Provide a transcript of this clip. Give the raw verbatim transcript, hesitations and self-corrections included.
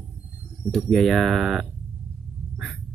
Untuk biaya.